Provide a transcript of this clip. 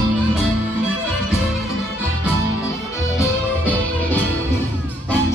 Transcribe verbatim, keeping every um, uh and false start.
(no speech)